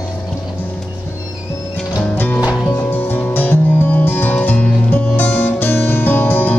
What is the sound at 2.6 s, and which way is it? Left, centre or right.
Music, left.